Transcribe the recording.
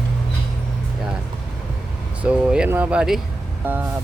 Yan. So, ayan mga buddy.